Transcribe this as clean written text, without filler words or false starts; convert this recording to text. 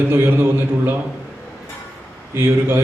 ഉയർന്നു വന്നിട്ടുള്ള ഈ ഒരു കാര്യം.